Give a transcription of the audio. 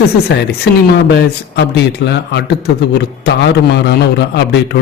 This is Hari cinema base அப்டேட்டில் அடுத்தது ஒரு தாறுமாறான ஒரு அப்டேட்டோட.